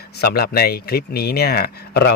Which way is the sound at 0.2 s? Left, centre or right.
Left.